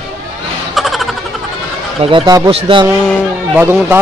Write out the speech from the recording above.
Pagkatapos ng bagong taon.